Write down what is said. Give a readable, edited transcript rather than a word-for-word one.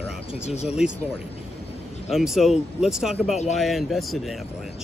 Options. There's at least 40. So let's talk about why I invested in Avalanche.